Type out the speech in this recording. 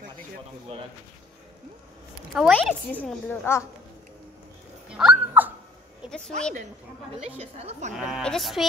Oh, why is using a balloon? Oh. Oh, it is sweet. Delicious. I love fondant. It is sweet.